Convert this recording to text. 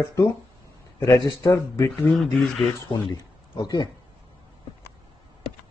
To register between these dates only. Okay.